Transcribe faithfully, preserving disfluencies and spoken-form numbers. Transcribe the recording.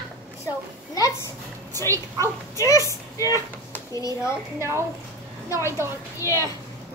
So let's take out this. Yeah. You need help? No. No, I don't. Yeah.